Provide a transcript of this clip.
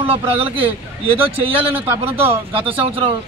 ప్రజలకి ఏదో చేయాలనే తపనతో గత సంవత్సరం.